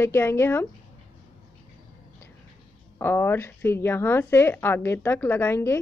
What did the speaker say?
लेके आएंगे हम और फिर यहाँ से आगे तक लगाएंगे।